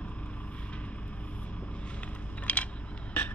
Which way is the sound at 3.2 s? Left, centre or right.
Left.